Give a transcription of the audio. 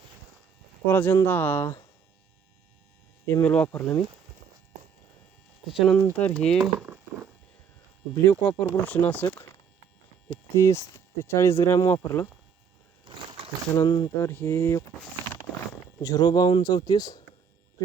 Coragen 10 ml वापरलं मी. त्याच्यानंतर हे ब्ल्यू कॉपर बुरशीनाशक हे 30 ते 40 ग्रॅम वापरलं. त्याच्यानंतर हे 05234.